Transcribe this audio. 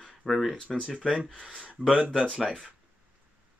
Very expensive plane, but that's life.